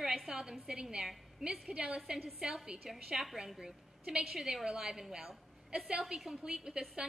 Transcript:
I saw them sitting there, Ms. Cadella sent a selfie to her chaperone group to make sure they were alive and well. A selfie complete with a sun.